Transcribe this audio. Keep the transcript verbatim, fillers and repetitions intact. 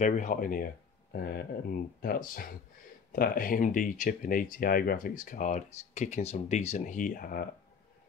Very hot in here, uh, and that's that A M D chip and A T I graphics card is kicking some decent heat out.